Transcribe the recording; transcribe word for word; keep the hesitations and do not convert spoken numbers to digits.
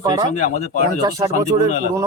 সেই সঙ্গে আমাদের পাড়াটা যথেষ্ট পঞ্চাশ ষাট বছরের শান্তিপূর্ণ এলাকা। পুরনো।